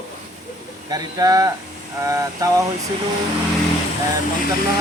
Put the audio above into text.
গাড়িটা চাওয়া হয়েছিল 55।